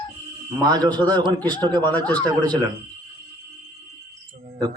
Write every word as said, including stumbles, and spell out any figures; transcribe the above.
মা যশোদা যখন কৃষ্ণকে বাঁধার চেষ্টা করেছিলেন, তো।